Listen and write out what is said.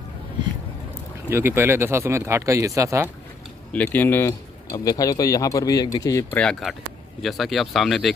जो कि पहले दशाश्वमेध घाट का ही हिस्सा था, लेकिन अब देखा जाए तो यहाँ पर भी एक देखिए ये प्रयाग घाट है, जैसा कि आप सामने देख।